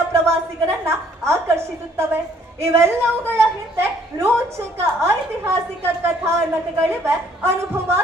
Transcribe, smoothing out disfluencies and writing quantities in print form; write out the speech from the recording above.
ಪ್ರವಾಸಿಗರನ್ನ ಆಕರ್ಷಿಸುತ್ತವೆ. ಇವೆಲ್ಲವುಗಳ ಹಿಂದೆ ರೋಚಕ ಐತಿಹಾಸಿಕ ಕಥಾನಕಗಳಿವೆ. ಅನುಭವ.